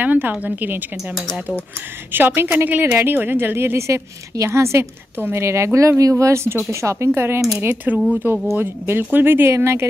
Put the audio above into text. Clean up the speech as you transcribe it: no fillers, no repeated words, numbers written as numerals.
7000 की रेंज के अंदर मिल रहा है। तो शॉपिंग करने के लिए रेडी हो जाएं जल्दी जल्दी से यहाँ से। तो मेरे रेगुलर व्यूवर्स जो कि शॉपिंग कर रहे हैं मेरे थ्रू, तो वो बिल्कुल भी देर ना करें।